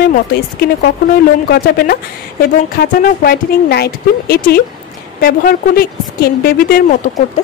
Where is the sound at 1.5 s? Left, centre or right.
Left.